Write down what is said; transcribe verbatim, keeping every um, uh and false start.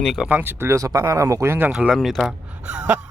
그러니까 빵집 들려서 빵 하나 먹고 현장 갈랍니다.